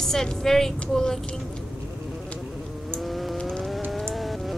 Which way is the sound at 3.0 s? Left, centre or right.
Centre.